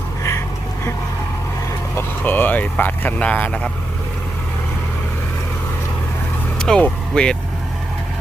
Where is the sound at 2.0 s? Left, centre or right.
Left.